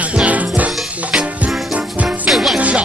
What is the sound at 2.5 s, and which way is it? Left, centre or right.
Music, right.